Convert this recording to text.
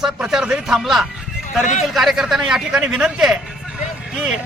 प्रचार जरी थांबला तर देखील कार्यकर्त्यांना या ठिकाणी विनंती आहे की.